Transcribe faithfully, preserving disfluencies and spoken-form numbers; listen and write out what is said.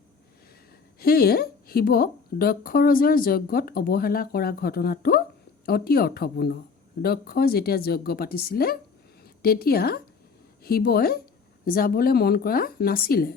সেয়ে শিৱক দক্ষ ৰজাৰ যজ্ঞত অৱহেলা কৰা ঘটনাটো অতি অৰ্থপূৰ্ণ। দক্ষই যেতিয়া যজ্ঞ পাতিছিলে, তেতিয়া শিৱই যাবলৈ মন কৰা নাছিলে।